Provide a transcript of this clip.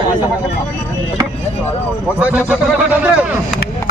ఒకసారి చప్పట్లు కొట్టండి.